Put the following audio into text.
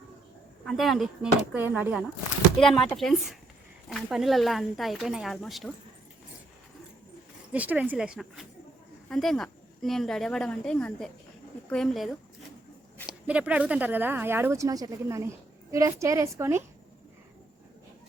అంతేనండి, నేను ఎక్కువ ఏం అడిగాను. ఇదన్నమాట ఫ్రెండ్స్, పనులల్లో అంతా అయిపోయినాయి almost. Just pencil వేసిన అంతే. ఇంకా నేను రెడీ అవ్వడం అంటే ఇంక అంతే, ఎక్కువ ఏం లేదు. మీరు ఎప్పుడు అడుగుతుంటారు కదా ఏడుగుచ్చినావు చెట్ల కింద అని. వీడియో చైర్ వేసుకొని.